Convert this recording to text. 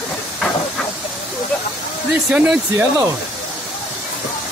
你形成节奏。